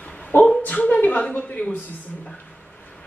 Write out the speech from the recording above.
엄청나게 많은 것들이 올 수 있습니다.